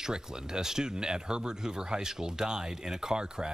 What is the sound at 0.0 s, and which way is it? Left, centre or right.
Speech, right.